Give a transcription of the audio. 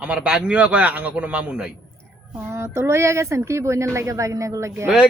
আমার বাগনিও কয় আঙ্গ কোনো মামু নাই। ও, তো লইয়া গেছেন কি বইনের লাগে বাগিনা গুলো? লয়ে।